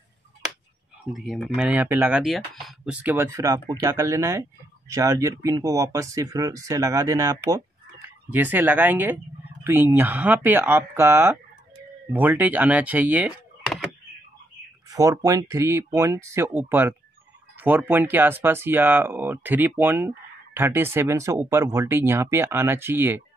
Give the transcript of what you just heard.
देखिए मैंने यहाँ पे लगा दिया। उसके बाद फिर आपको क्या कर लेना है, चार्जर पिन को वापस से फिर से लगा देना है आपको। जैसे लगाएंगे तो यहाँ पे आपका वोल्टेज आना चाहिए 4.3 पॉइंट से ऊपर, 4 पॉइंट के आसपास या 3.37 से ऊपर वोल्टेज यहाँ पे आना चाहिए।